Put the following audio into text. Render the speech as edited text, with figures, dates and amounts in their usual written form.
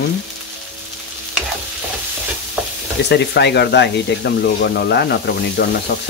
यसरी फ्राई गर्दा हिट एकदम लो गर्नुहोला, नत्र भने डढ्न सक्छ।